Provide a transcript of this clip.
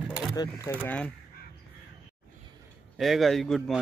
Hey guys, good morning.